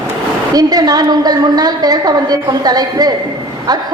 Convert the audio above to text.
இன்று நான் உங்கள் முன்னால் பேச வந்திருக்கும் தலைப்பு.